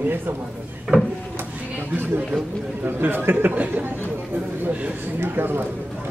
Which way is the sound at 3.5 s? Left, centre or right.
Right.